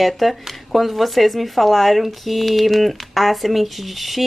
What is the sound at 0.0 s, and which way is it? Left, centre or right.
Speech, centre.